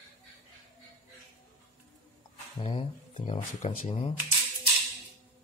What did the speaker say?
Ini tinggal masukkan sini.